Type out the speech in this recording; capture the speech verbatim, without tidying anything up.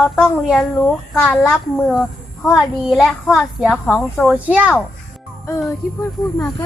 เราต้องเรียนรู้การรับมือข้อดีและข้อเสียของโซเชียล เออ ที่เพื่อนพูดมาก็